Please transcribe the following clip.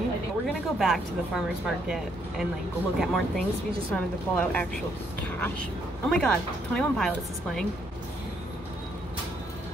We're gonna go back to the farmer's market and like look at more things. We just wanted to pull out actual cash. Oh my god, 21 Pilots is playing.